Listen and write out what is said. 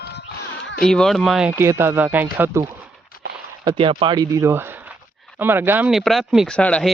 એ વડમાં એ કહેતા હતા કંઈક હતું, અત્યારે પાડી દીધો. અમારા ગામની પ્રાથમિક શાળા છે.